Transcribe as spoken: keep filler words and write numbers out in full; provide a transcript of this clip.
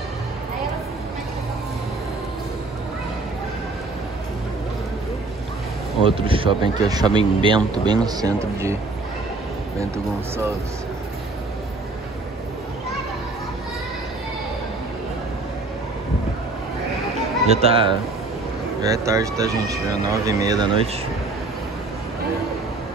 Outro shopping aqui é o Shopping Bento, bem no centro de Bento Gonçalves. Já tá... Já é tarde, tá, gente? Já é nove e meia da noite.